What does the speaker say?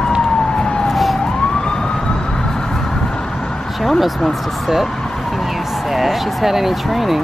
She almost wants to sit. Can you sit? If she's had any training.